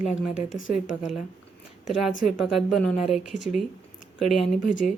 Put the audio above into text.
लागणार आहे तर स्वयंपाकाला. तर आज स्वयंपाकात बनवणार आहे खिचडी, कढी आणि भजे.